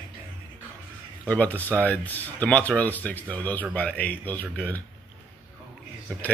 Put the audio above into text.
What about the sides? The mozzarella sticks, though, those are about an 8. Those are good. The